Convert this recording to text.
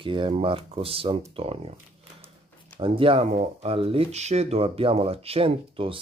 Che è Marcos Antonio. Andiamo a Lecce, dove abbiamo la 100.